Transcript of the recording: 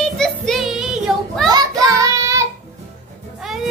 To see you. Welcome.